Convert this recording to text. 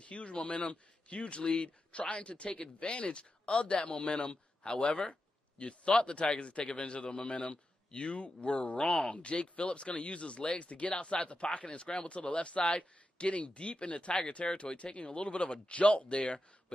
Huge momentum, huge lead, trying to take advantage of that momentum. However, you thought the Tigers would take advantage of the momentum. You were wrong. Jake Phillips going to use his legs to get outside the pocket and scramble to the left side, getting deep into Tiger territory, taking a little bit of a jolt there. But